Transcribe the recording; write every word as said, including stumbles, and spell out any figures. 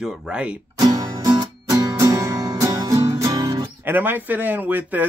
Do it right. And it might fit in with this.